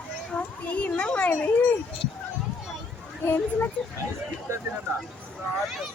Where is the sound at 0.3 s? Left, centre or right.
Centre.